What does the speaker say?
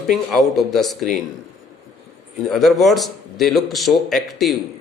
Jumping out of the screen. In other words, they look so active.